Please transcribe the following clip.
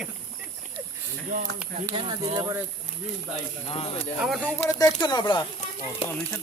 আমার তো উপরে দেখছো না বড়া। নিচে।